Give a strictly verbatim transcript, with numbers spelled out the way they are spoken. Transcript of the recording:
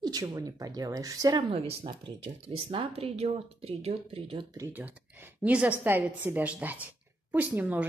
Ничего не поделаешь, все равно весна придет. Весна придет, придет, придет, придет. Не заставит себя ждать. Пусть немножечко.